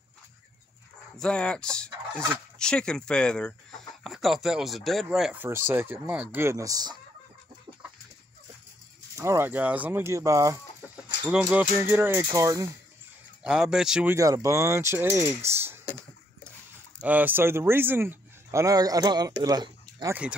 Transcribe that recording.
That is a chicken feather. I thought that was a dead rat for a second. My goodness. All right, guys, I'm going to get by. We're going to go up here and get our egg carton. I bet you we got a bunch of eggs. So the reason I know I can't